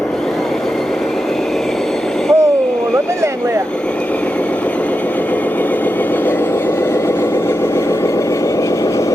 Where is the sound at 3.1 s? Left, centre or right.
Right.